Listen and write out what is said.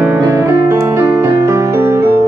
(no speech)